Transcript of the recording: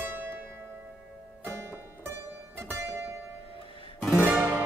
(no speech)